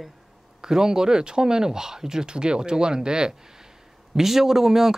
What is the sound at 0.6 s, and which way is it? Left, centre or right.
Speech, centre.